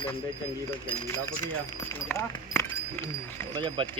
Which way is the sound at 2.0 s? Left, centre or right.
Centre.